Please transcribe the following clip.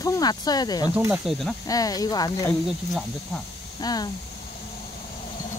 통 낫 써야 돼요. 전통 낫 써야 되나? 네, 이거 안 돼요. 아이고, 이건 지금 안 좋다. 응.